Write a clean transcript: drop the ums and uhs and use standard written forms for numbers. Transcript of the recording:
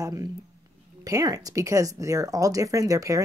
parents, because they're all different. Their parents.